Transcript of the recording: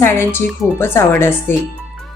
साड्यांची खूपच आवड असते.